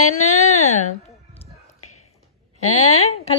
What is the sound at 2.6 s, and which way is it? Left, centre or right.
Speech, left.